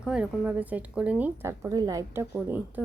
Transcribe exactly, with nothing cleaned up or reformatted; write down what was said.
এরকমভাবে সেট করে নিই, তারপরে লাইভটা করি। তো।